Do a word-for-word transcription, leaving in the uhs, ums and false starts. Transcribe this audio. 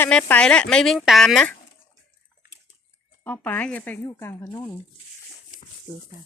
แม่ไปแล้วไม่วิ่งตามนะ ออกไปอย่าไปอยู่กลางถนน ดูค่ะ